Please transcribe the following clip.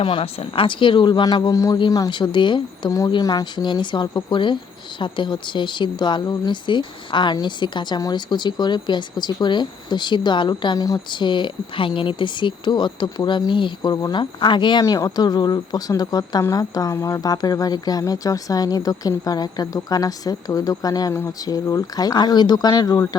কেমন আছেন? আজকে রোল বানাবো মুরগির মাংস দিয়ে। তো মুরগির মাংস নিয়ে নিছি অল্প করে, সাথে হচ্ছে সিদ্ধ আলু নিছি, আর নিছি কাঁচামরিচ কুচি করে, পেঁয়াজ কুচি করে। তো সিদ্ধ আলুটা আমি হচ্ছে ভাঙে নিতেছি একটু, অত পুরা মিহি করব না। আগে আমি অত রোল পছন্দ করতাম না। তো আমার বাপের বাড়ি গ্রামে চরসায়নি দক্ষিণ পাড়া একটা দোকান আছে, তো ওই দোকানে আমি হচ্ছে রোল খাই। আর ওই দোকানের রোলটা